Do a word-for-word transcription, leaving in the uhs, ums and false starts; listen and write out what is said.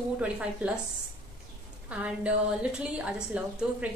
twenty-five plus, and uh, literally I just love the fragrance.